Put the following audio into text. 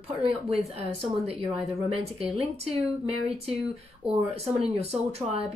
Partnering up with someone that you're either romantically linked to, married to, or someone in your soul tribe.